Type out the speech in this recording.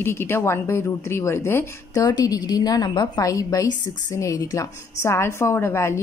கிட்ட 1/√3 வருது. 30 டிகிரினா நம்ம பை பை 6ன்னு எழுதிக்கலாம். So ஆல்ஃபாவோட value.